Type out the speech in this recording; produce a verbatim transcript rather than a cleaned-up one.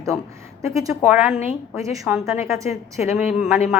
একদম। তো কিছু করার নেই, ওই যে সন্তানের কাছে ছেলে মেয়ে মানে।